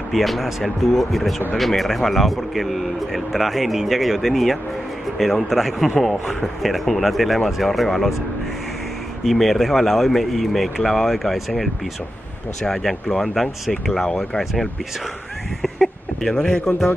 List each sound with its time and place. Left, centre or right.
0.1 s speech: centre
9.2 s speech: centre
15.6 s a sound: centre